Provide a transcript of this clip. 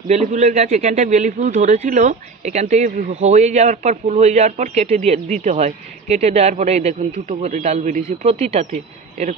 বেলি ফুলের গাছ, এখানটায় বেলি ফুল ধরেছিল, এখান থেকে হয়ে যাওয়ার পর, ফুল হয়ে যাওয়ার পর কেটে দিয়ে দিতে হয়। কেটে দেওয়ার পরে এই দেখুন দুটো করে ডাল বেরিয়েছে প্রতিটাতে এরকম।